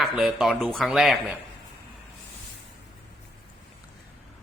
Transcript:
ๆเลยตอนดูครั้งแรกเนี่ย